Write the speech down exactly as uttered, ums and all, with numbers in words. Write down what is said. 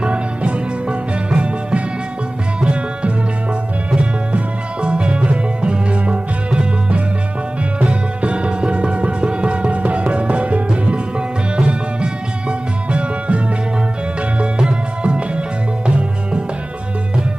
(no speech)